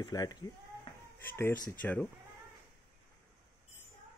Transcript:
ఫ్లాట్కి స్టేర్స్ ఇచ్చారు.